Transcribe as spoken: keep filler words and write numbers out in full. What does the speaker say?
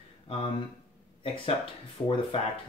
um, except for the fact